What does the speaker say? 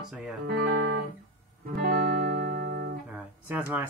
So yeah. Alright, sounds nice.